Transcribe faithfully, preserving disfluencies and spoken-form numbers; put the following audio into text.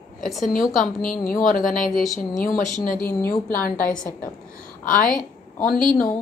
It's a new company, new organization, new machinery, new plant I set up. I only know.